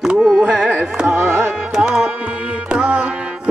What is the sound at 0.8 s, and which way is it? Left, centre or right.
Carnatic music, centre.